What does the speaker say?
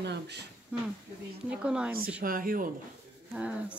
Konağımış. Ne konağıymış? Sipahioğlu. Ha.